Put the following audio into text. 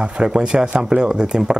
Frecuencia de sampleo de tiempo